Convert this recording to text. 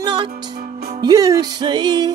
Not, you see.